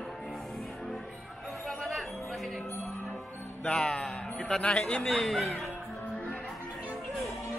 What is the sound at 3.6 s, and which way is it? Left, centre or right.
A man's voice, centre.